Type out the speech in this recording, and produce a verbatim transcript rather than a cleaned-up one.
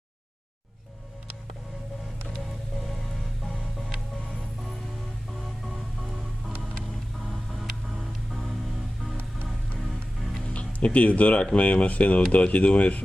Якийсь дурак миє машину в доті, думаєш,